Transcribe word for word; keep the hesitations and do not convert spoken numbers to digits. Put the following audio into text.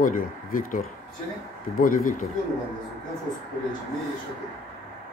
Bodiu Victor. Cine? Pe Bodiu Victor. Eu nu l-am văzut. Eu am fost cu colegii mei și atât.